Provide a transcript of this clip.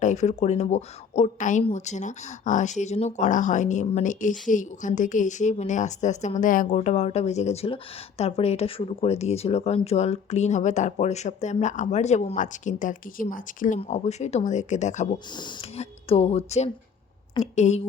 টাইপের করে নেবো। ওর টাইম হচ্ছে না, সেই জন্য করা হয়নি। মানে এসেই ওখান থেকে এসেই মানে আস্তে আস্তে আমাদের 11টা 12টা বেজে গেছিলো। তারপরে এটা শুরু করে দিয়েছিলো, কারণ জল ক্লিন হবে। তারপরের সপ্তাহে আমরা আবার যাবো মাছ কিনতে। আর কী কী মাছ কিনলাম অবশ্যই তোমাদেরকে দেখাবো। তো হচ্ছে এই।